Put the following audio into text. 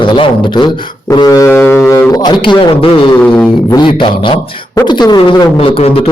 இதெல்லாம் வந்துட்டு ஒரு அறிக்கையா வந்து வெளியிட்டாங்கன்னா போட்டித் தேர்வு எழுதுறவங்களுக்கு வந்துட்டு.